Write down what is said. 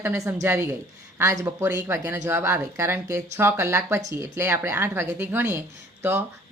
તમને સમજાવી ગઈ. આજ બપોરે 1 વાગ્યાનો જવાબ આવે, કારણ કે 6 કલાક પછી, એટલે આપણે 8 વાગ્યાથી ગણીએ તો.